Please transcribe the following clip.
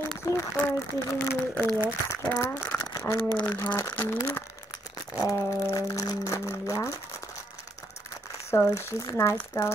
Thank you for giving me Aextra. I'm really happy. And yeah. So she's a nice girl.